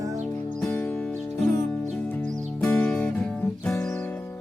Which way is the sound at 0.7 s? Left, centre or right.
Left.